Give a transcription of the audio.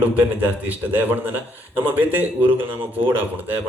ಉಪ್ಪೆರ್ನ ಜಾಸ್ತಿ ಇಷ್ಟ. ದಯ ಪಂಡನ ನಮ್ಮ ಬೇತೆ ಊರುಗ್ ನಮ್ಮ ಪೋಡಾಪುಂಡು. ದಯ.